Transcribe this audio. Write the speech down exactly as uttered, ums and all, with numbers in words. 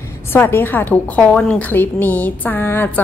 สวัสดีค่ะทุกคนคลิปนี้จ้าจะ